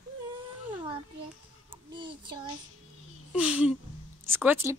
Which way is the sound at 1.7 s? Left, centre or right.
Centre.